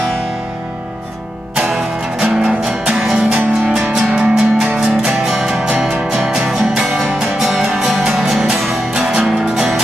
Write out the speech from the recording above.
(no speech)